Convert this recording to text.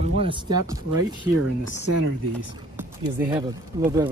I want to step right here in the center of these because they have a little bit of